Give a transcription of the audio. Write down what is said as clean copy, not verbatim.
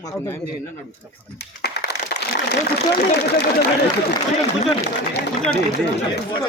మాకు న్యాయం చేయండి అని అడుగుతాం.